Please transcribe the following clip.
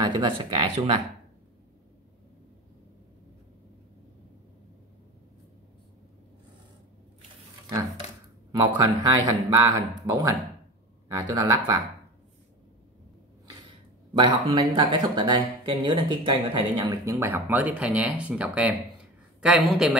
Chúng ta sẽ kẻ xuống đây. Một hình, hai hình, ba hình, bốn hình. Chúng ta lắp vào. Bài học hôm nay chúng ta kết thúc tại đây. Các em nhớ đăng ký kênh của thầy để nhận được những bài học mới tiếp theo nhé. Xin chào các em. Các em muốn tìm